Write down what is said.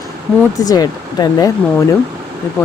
മൂത്ത ചേട്ടന്റെ മോനും.